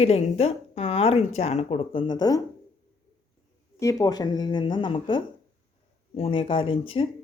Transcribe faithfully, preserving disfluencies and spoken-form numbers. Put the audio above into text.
Length ആറ് ഇഞ്ചാണ് കൊടുക്കുന്നത്. ഈ പോർഷനിൽ നിന്ന് നമുക്ക് മൂന്നേകാൽ ഇഞ്ച്.